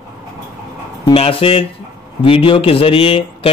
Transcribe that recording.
Message video के ज़रिए।